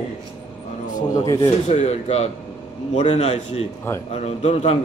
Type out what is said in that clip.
それだけで。水素よりか漏れないし、どのタンク。